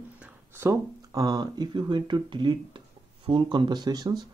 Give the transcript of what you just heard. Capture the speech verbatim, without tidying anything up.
So uh, if you want to delete full conversations.